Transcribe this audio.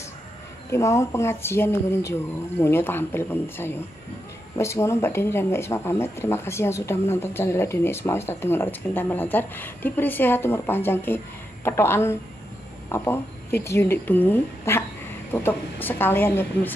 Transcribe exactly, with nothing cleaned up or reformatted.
Ki mau pengajian ning gone Jawa, munyo tampil pemirsa yo. Wes ngono, Mbak Deni dan Mbak Isma pamit. Terima kasih yang sudah menonton channel Deni Isma. Wis dengan rezeki tambah lancar, diberi sehat, umur panjang. Ki ketokan apa video ndek bengi tak tutup sekalian ya, pemirsa.